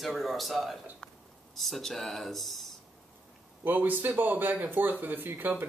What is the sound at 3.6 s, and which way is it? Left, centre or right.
Speech, right.